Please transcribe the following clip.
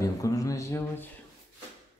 Нужно сделать.